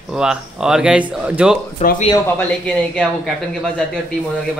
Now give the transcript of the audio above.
वाह। और गाइस जो ट्रॉफी है वो पापा लेके नहीं गया, वो कैप्टन के पास जाती है और टीम ओनर के पास।